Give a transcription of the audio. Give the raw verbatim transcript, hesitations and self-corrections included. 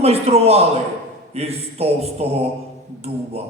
Майстрували із товстого дуба.